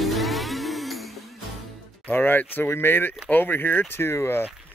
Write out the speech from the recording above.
All right, so we made it over here to